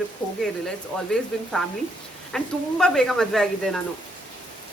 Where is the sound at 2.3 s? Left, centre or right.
Centre.